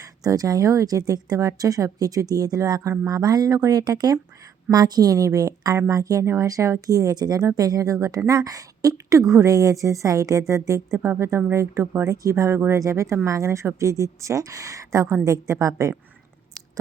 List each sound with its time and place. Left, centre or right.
0.0 s a woman's voice: right